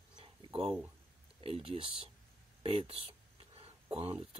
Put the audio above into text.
Igual ele disse, Pedro, quando tu